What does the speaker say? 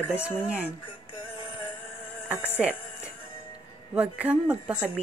Labas mo niyan. Accept. Huwag kang magpakabi.